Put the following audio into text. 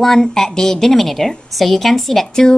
1 at the denominator. So you can see that 2